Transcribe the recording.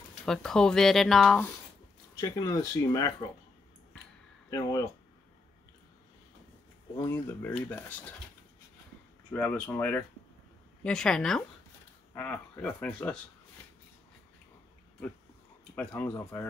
For COVID and all. Chicken of the sea mackerel in oil. Only the very best. Should we have this one later? You want to try it now? Ah, I gotta finish this. My tongue's on fire.